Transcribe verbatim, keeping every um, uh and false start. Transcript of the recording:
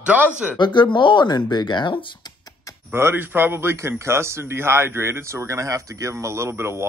Does it? But good morning, Big Ounce. Buddy's probably concussed and dehydrated, so we're gonna have to give him a little bit of water.